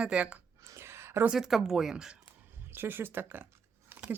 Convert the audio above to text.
Знаєте, як розвідка боєм. Чи щось таке.